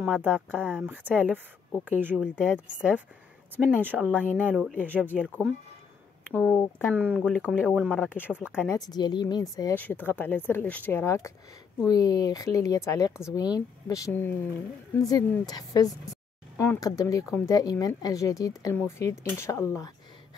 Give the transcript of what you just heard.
مذاق مختلف وكيجيو لذاذ بزاف. نتمنى ان شاء الله ينالوا الإعجاب ديالكم. وكنقول لكم لأول مرة كيشوف القناة ديالي ما ينساش يضغط على زر الاشتراك ويخلي لي تعليق زوين باش نزيد نتحفز ونقدم لكم دائما الجديد المفيد ان شاء الله.